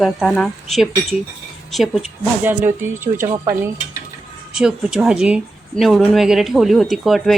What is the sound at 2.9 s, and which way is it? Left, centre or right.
Speech, right.